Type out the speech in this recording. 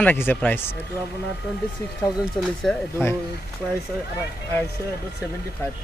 ৰাখিছে প্ৰাইচ? এইটো আপোনাৰ 26,000 চলিছে। এইটো প্ৰাইচ আহিছে এইটো 75।